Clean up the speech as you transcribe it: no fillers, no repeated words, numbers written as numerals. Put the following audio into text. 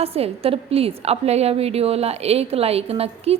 असेल तर प्लीज आपल्या या व्हिडिओला एक लाईक नक्की.